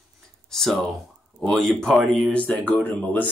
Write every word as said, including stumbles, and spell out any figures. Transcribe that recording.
So, all you partiers that go to Melissa.